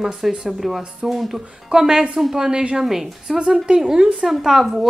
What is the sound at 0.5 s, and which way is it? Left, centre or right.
Speech, centre.